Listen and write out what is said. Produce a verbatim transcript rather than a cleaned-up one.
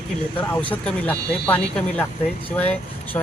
केली तर औषध कमी लागते, पाणी कमी लागते, शिवाय.